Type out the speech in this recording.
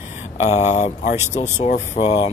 are still sore from